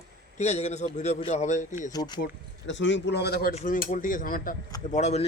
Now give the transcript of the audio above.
ঠিক আছে? এখানে সব ভিডিও ফিডিও হবে, ঠিক আছে? শ্যুট ফুট, এটা সুইমিং পুল হবে। দেখো, এটা সুইমিং পুল, ঠিক আছে? আমারটা বড় বিল্ডিং।